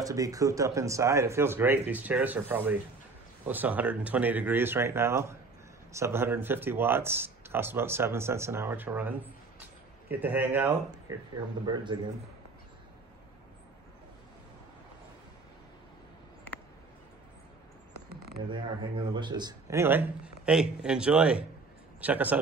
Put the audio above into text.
To be cooped up inside. It feels great. These chairs are probably close to 120 degrees right now. 750 watts. Costs about 7 cents an hour to run. Get to hang out. Here come the birds again. There they are, hanging in the bushes. Anyway, hey, enjoy. Check us out.